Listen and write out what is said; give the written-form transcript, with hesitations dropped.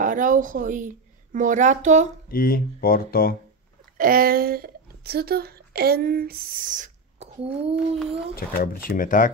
Araujo i Morato. I Porto. Co to? Enciso? Czekaj, obrócimy tak.